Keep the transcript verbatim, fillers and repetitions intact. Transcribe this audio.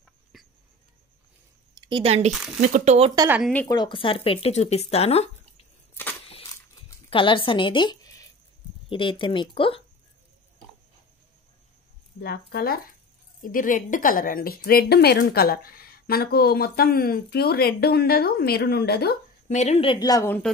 ఇదండి మీకు టోటల్ అన్నీ కూడా ఒకసారి పెట్టి చూపిస్తాను కలర్స్ అనేది. ఇదైతే మీకు బ్లాక్ కలర్, ఇది రెడ్ కలర్ అండి, red maroon colour. మనకు మొత్తం ప్యూర్ రెడ్ ఉండదు, మెరూన్ ఉండదు, మెరూన్ రెడ్ లాగా ఉంటుంది.